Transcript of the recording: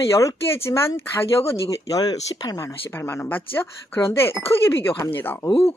10개지만 가격은 이거 18만원, 18만원 맞죠? 그런데 크기 비교 갑니다. 어우,